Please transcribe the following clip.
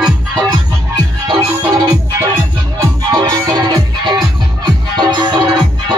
(no speech)